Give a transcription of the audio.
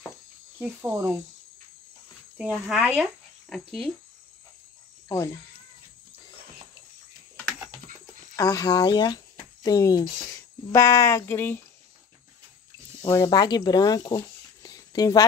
Que foram... Tem a raia aqui, olha. A raia, tem bagre, olha, bagre branco. Tem vários.